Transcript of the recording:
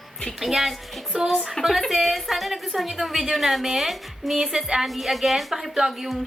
Ayan. So, mga sis, sana nagustuhan niyo itong video namin ni Sis Andy. Again, paki-plug yung